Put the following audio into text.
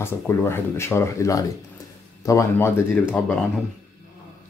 حسب كل واحد والإشارة اللي عليه. طبعا المعادلة دي اللي بتعبر عنهم.